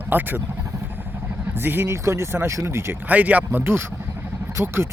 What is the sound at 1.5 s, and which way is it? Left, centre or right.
Speech, right.